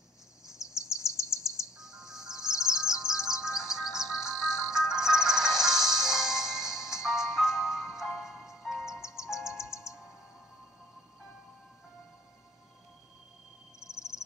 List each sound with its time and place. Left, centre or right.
1.4 s music: centre
4.4 s music: left
4.6 s music: centre
13.8 s cricket: left